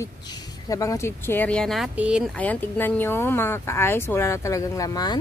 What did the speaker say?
Sa mga chicherya natin. Ayan, tignan nyo mga ka-ice, wala na talagang laman.